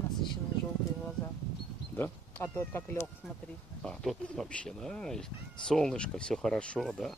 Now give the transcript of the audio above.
Насыщенные желтые глаза. Да? А тот как лег, смотри. А тот вообще, да, солнышко, все хорошо, да?